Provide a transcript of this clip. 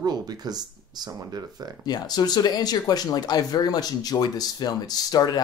Rule because someone did a thing. Yeah, so to answer your question, like, I very much enjoyed this film. It started